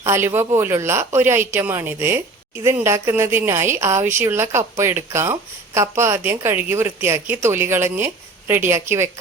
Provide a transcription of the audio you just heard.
അലുവ പോലുള്ള ഒരു ഐറ്റമാണിത്. ഇതുണ്ടാക്കുന്നതിനായി ആവശ്യമുള്ള കപ്പ എടുക്കാം. കപ്പ ആദ്യം കഴുകി വൃത്തിയാക്കി തൊലി കളഞ്ഞ് റെഡിയാക്കി വെക്കാം.